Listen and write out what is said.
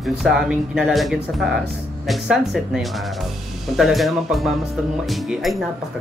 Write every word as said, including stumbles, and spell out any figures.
Dun sa aming kinalalagyan sa taas, nag-sunset na yung araw. Kung talaga naman pagmamasdan mo maigi, ay napaka